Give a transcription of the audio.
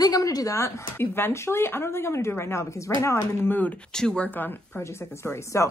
think I'm gonna do that eventually. I don't think I'm gonna do it right now because right now I'm in the mood to work on Project Second Story. So.